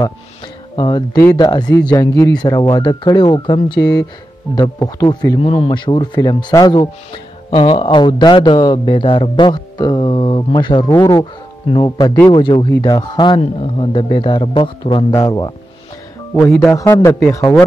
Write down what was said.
دې د عزیز جهانګیري سره واده کړی و، کوم چې د پښتو فلمونو مشهور فلم سازو او دا د بیدار بخت مشر ورور. نو په دې وجه وحیده خان د بیدار بخت ورندار وه. وحیده خان د پېښور.